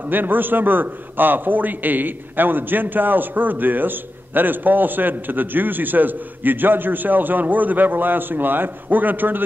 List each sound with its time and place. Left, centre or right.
0.1 s a man's voice: right